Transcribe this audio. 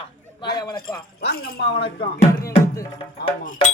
வாயா வணக்கம். வாங்கம்மா வணக்கம். முத்து. ஆமா.